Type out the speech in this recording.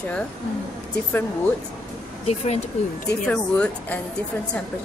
Different wood, Different wood. Different wood and different temperature.